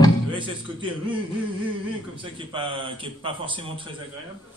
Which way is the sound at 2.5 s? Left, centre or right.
Centre.